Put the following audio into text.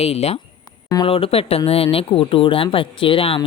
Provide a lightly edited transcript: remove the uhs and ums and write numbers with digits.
ഇല്ല. നമ്മളോട് പെട്ടെന്ന് തന്നെ കൂട്ടുകൂടാൻ പറ്റിയ ഒരു ആമ.